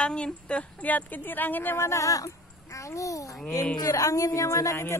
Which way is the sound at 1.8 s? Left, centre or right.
Left.